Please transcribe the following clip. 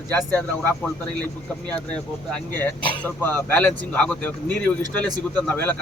ಜಾಸ್ತಿ ಆದರೆ ಅವ್ರು ಹಾಕೊಳ್ತಾರೆ, ಇಲ್ಲ ಇಬ್ಬರು ಕಮ್ಮಿ ಆದರೆ ಹಂಗೆ ಸ್ವಲ್ಪ ಬ್ಯಾಲೆನ್ಸಿಂಗ್ ಆಗುತ್ತೆ. ಯಾಕಂದ್ರೆ ನೀರು ಇವಾಗ ಇಷ್ಟಲ್ಲೇ ಸಿಗುತ್ತೆ ಅಂತ ನಾವು ಹೇಳಕ್.